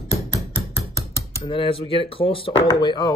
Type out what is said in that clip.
And then as we get it close to all the way out,